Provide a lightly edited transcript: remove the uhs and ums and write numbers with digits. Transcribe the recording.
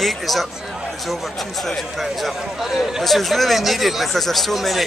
Gate is up, it's over £2,000 up, which is really needed because there's so many.